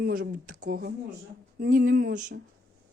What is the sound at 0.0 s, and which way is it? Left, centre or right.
Speech, right.